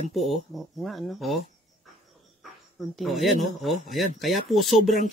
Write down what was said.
Po, oh. Oo nga, no? Oh. Ang Oh, ayan, oh. Oh, ayan. Kaya po sobrang